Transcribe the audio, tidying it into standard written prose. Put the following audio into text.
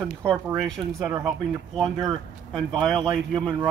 And corporations that are helping to plunder and violate human rights.